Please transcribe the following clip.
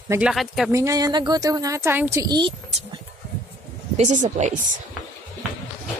Naglakad kami ngayon. Nagutom na. Time to eat. This is the place.